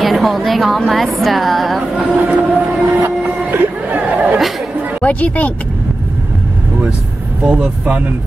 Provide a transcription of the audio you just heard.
And holding all my stuff. What'd you think? It was full of fun and